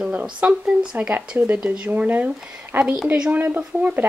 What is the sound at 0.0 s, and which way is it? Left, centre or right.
Speech, centre.